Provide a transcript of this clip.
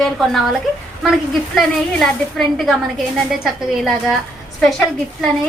వేలు కొన్న వాళ్ళకి మనకి గిఫ్ట్లు అనేవి ఇలా డిఫరెంట్గా మనకి ఏంటంటే చక్కగా ఇలాగా స్పెషల్ గిఫ్ట్లు అనేవి.